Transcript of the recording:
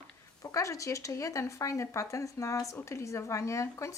Pokażę Ci jeszcze jeden fajny patent na zutylizowanie końcówki.